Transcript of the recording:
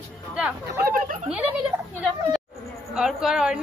যা, নিয়ে যা, নিয়ে যা, নিয়ে যা। অর্ক আর।